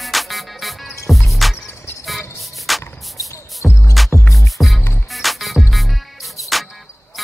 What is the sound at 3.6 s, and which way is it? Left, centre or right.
Music, centre.